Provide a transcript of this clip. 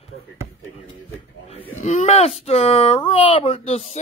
Mr. Robert.